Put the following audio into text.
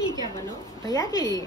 क्या बनाऊँ? भैया के लिए।